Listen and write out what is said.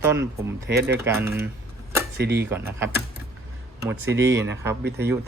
ต้นผม test ด้วยการ CD ก่อนนะครับ โหมด CD นะครับ วิทยุ